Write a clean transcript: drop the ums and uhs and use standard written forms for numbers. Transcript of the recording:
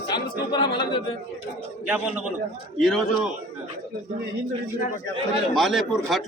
क्या बोलना बोलो. ఈరోజు మాలేపూర్ ఘాట్.